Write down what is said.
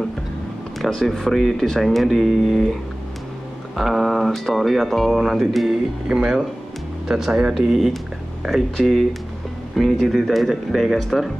kasih free desainnya di story atau nanti di email chat saya di IG Mini GT Diecaster.